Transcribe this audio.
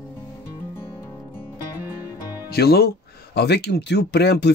Hello, a vacuum tube preamplifier.